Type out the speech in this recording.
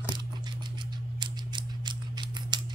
(no speech)